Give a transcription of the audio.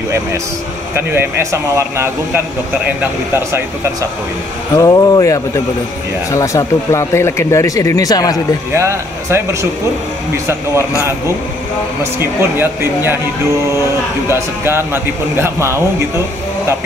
UMS. Kan UMS sama Warna Agung kan Dr. Endang Witarsa itu kan satu ini. Oh ya, betul betul. Ya. Salah satu pelatih legendaris Indonesia ya, Mas Wid. Ya, saya bersyukur bisa ke Warna Agung meskipun ya timnya hidup juga segan, mati pun nggak mau gitu. Tapi